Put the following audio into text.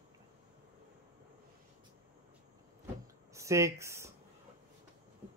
6.